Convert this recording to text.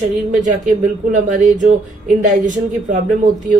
शरीर में जाके बिल्कुल हमारे जो इंडाइजेशन की प्रॉब्लम होती है।